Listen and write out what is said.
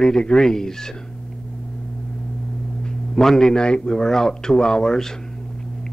Degrees. Monday night we were out 2 hours.